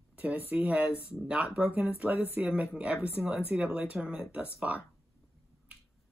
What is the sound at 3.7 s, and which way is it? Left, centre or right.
Speech, right.